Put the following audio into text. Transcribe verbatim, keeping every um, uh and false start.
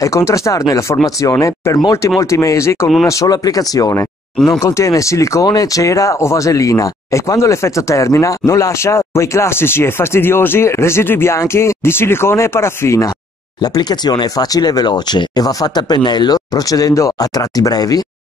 e contrastarne la formazione per molti molti mesi con una sola applicazione. Non contiene silicone, cera o vasellina e quando l'effetto termina non lascia quei classici e fastidiosi residui bianchi di silicone e paraffina. L'applicazione è facile e veloce e va fatta a pennello procedendo a tratti brevi.